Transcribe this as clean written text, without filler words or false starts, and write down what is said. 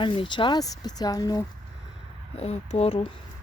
Час, спеціальну пору.